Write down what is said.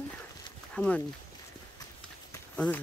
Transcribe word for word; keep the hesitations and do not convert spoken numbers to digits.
한번 어느.